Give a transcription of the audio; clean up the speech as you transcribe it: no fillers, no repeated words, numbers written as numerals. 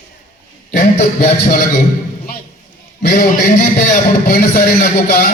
10th batch వాళ్ళకు మీరు 10 GPA అప్పుడు పోయినసారి నాకు ఒక